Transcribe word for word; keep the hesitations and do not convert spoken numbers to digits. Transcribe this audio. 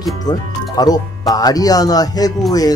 깊은 바로 마리아나 해구에.